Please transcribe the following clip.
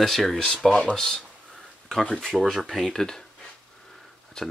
This area is spotless. The concrete floors are painted. That's a